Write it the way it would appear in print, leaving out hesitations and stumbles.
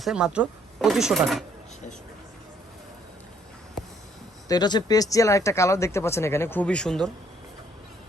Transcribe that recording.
মাত্র 2500 টাকা। তো এটা হচ্ছে পেস্টিয়াল আরেকটা কালার দেখতে পাচ্ছেন এখানে, খুবই সুন্দর।